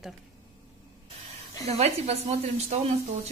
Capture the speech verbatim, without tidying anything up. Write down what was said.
Давайте посмотрим, что у нас получилось.